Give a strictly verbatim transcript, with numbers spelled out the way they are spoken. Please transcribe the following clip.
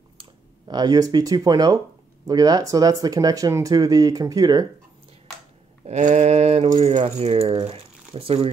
Uh, U S B two point oh, look at that. So that's the connection to the computer. And what do we got here? Looks like we